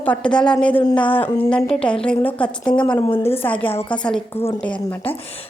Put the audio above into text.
పట్టుదల అనేది ఉందంటే టైలరింగ్లో ఖచ్చితంగా మనం ముందుకు సాగే అవకాశాలు ఎక్కువ ఉంటాయి అన్నమాట.